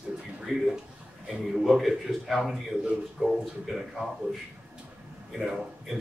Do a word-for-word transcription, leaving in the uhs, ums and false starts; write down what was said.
If you read it and you look at just how many of those goals have been accomplished, you know, in